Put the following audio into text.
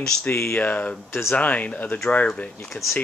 The design of the dryer vent. You can see.